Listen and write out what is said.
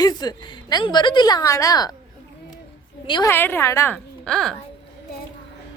ನಂಗೆ ಬರುದಿಲ್ಲ ಹಾಡ, ನೀವು ಹೇಳ್ರಿ ಹಾಡ. ಹಾಂ.